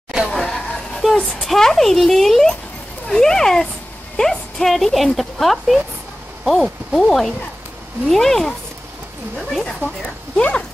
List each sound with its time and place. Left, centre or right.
0.3 s music: centre
1.1 s a child's voice: centre
10.3 s a child's voice: centre